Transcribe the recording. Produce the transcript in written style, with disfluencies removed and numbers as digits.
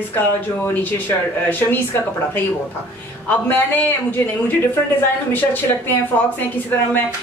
इसका जो नीचे शमीज़ का कपड़ा था ये वो था। अब मुझे डिफरेंट डिज़ाइन हमेशा अच्छे लगते हैं, फ्रॉक्स हैं किसी तरह मैं।